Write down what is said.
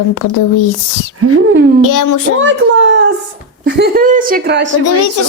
Подивіться. Я йому ще... Ой, клас! Ще краще Подивіться, вийшов.